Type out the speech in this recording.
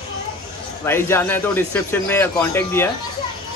Price जानना है तो डिस्क्रिप्शन में कांटेक्ट दिया है।